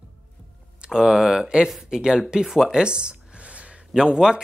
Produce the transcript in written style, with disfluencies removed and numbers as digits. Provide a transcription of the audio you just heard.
F égale P fois S, bien on voit